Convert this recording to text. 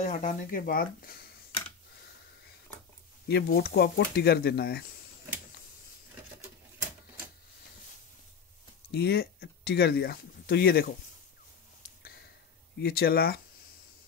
हटाने के बाद ये बोर्ड को आपको ट्रिगर देना है। ये ट्रिगर दिया तो ये देखो ये चला।